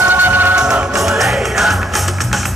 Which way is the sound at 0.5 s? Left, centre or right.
Centre.